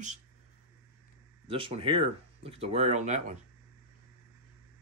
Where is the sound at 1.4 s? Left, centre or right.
Centre.